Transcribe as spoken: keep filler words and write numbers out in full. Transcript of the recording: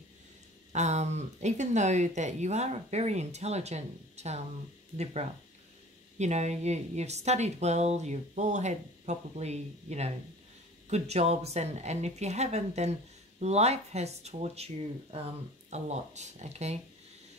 Um, even though that you are a very intelligent um, Libra, you know, you, you've studied well, you've all had probably, you know, good jobs, and, and if you haven't, then life has taught you um, a lot, okay?